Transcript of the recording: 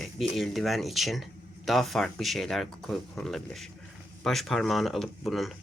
Bir eldiven için daha farklı şeyler konulabilir. Baş parmağını alıp bunun